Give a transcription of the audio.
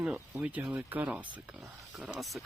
Витягли карасика. Карасик.